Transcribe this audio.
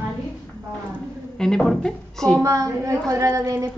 ¿N por P? Sí. Coma, raíz cuadrada de n.